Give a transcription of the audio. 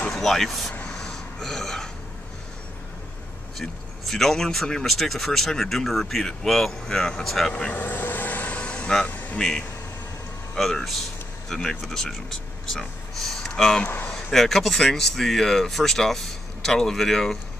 With life. If you don't learn from your mistake the first time, you're doomed to repeat it. Well, yeah, that's happening. Not me. Others that make the decisions. So, yeah, a couple things. The first off, title of the video,